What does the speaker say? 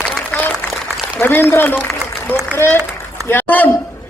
रवींद्र लोकरे यांनी.